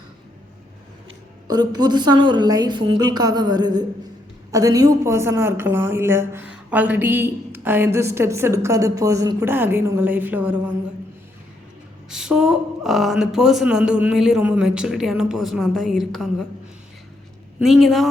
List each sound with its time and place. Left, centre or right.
1.5 s a woman's voice: centre
12.0 s speech: centre
17.6 s speech: centre